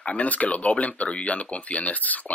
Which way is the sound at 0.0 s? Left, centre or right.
Left.